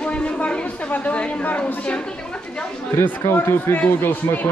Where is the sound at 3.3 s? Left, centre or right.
Left.